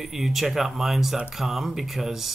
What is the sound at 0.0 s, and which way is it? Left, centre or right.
Speech, centre.